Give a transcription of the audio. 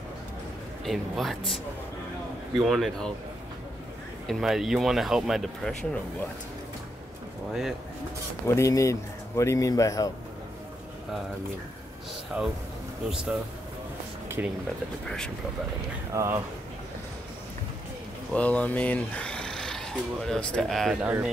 In what? We wanted help. You want to help my depression or what? What? What do you need? What do you mean by help? I mean, just help, no stuff. Kidding about the depression part, by the way. Well, I mean, what else to add? I mean.